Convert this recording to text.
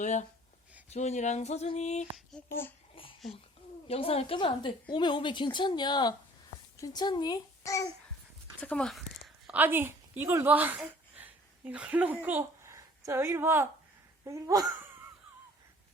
너야. 주원이랑 서준이. 영상을 끄면 안 돼. 오메 오메 괜찮냐? 괜찮니? 잠깐만. 아니 이걸 놔. 이걸 놓고 자 여기를 봐. 여기를 봐.